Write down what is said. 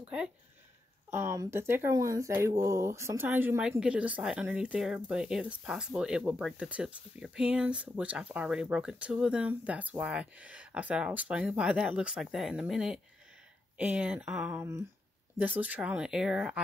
Okay. The thicker ones, they will, sometimes you might can get it to slide underneath there, but if it's possible, it will break the tips of your pins, which I've already broken two of them. That's why I said I'll explain why that looks like that in a minute. And this was trial and error.